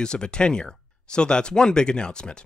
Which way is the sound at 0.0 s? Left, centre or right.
Left.